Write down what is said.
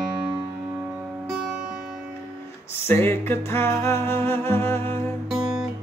เสกคาถา